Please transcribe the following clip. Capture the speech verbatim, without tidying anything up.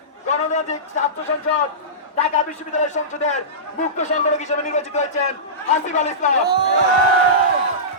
গণতান্ত্রিক ছাত্র সংসদ ঢাকা বিশ্ববিদ্যালয় সংসদের মুখ্য সংগঠক হিসেবে নির্বাচিত হয়েছেন আসিফ আল ইসলাম।